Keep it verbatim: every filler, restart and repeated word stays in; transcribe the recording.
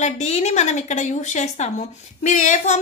డీని మనం ఇక్కడ యూజ్ చేస్తాము. మీరు ఏ ఫామ్.